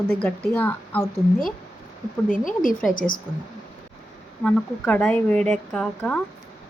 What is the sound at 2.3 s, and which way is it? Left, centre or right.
Speech, left.